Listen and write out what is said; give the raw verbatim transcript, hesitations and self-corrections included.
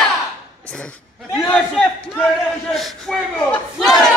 P D G Fuego!